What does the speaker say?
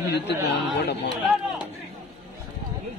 போட்டப்போ.